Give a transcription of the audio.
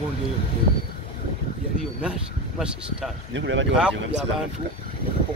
Gundi oyo Mugembe yaliyo nasi must start. Naye guli abadde Kakubye abantu.